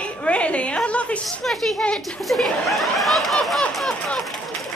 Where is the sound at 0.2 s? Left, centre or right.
Left.